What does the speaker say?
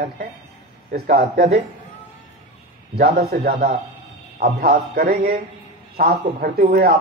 है। इसका अत्यधिक ज्यादा से ज्यादा अभ्यास करेंगे। सांस को भरते हुए आप।